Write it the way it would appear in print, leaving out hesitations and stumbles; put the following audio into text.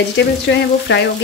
Vegetables जो हैं वो फ्राई हो गई।